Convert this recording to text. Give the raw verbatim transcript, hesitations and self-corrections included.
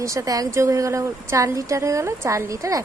সাথে এক যোগ হয়ে গেল, চার লিটার হয়ে গেল, চার লিটার এক।